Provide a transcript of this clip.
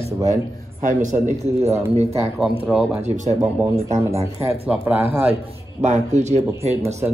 S7 ហើយម៉ាស៊ីននេះគឺមានការគ្រប់គ្រងបាទជាពិសេសបងបងនៅតាមបណ្ដាខេត្តធ្លាប់ប្រើហើយបាទគឺជាប្រភេទម៉ាស៊ីន។